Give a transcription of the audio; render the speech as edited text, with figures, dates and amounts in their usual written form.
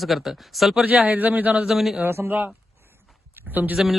करतं. सल्फर जे आहे जमिनीत जाणार, जमिनी समजा तुमची जमीन.